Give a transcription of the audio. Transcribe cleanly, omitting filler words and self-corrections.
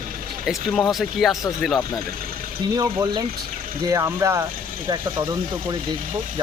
SP মহাশয় কি আশ্বাস দিল আপনাদের? তিনিও বললেন যে আমরা এটা একটা তদন্ত করে দেখব।